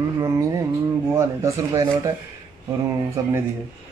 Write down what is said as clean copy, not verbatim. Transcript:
Mummy ने, बुआ ने 10 रुपये नोट है और सबने दिए।